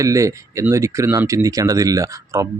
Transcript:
എന്നൊരിക്കലും നാം ചിന്തിക്കേണ്ടതില്ല. റബ്ബ്.